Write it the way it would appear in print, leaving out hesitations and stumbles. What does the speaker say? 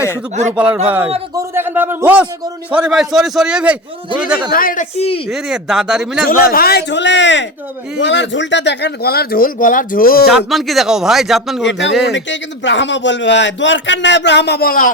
শুধু গরু পালার ভাই। আমাকে গরু দেখেন ভাই, আমার ও মুখ থেকে গরু নিবে। সরি ভাই, সরি সরি, এই ভাই গরু দেখেন। ভাই, এটা কি? এ রে দাদা রে মিনাজ ভাই। ঝোলে ভাই, ঝোলে। গলার ঝুলটা দেখেন, গলার ঝোল, গলার ঝোল। জাতমান কি দেখাও ভাই, জাতমান কি বলবে রে? এটা অনেকেই কিন্তু ব্রাহ্মা বলবে ভাই, দরকার নাই ব্রাহ্মা বলা।